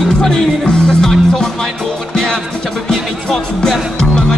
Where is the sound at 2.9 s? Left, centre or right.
Left.